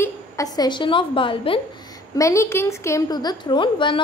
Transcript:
Accession of Balban, many kings came to the throne. One